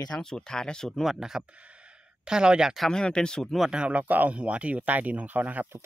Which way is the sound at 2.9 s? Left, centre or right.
Centre.